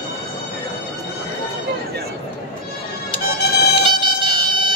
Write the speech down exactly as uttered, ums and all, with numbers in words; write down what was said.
(no speech)